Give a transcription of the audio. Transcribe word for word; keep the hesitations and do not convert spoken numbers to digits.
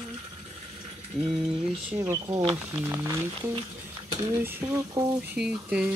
上島コーヒー店、上島コーヒー店。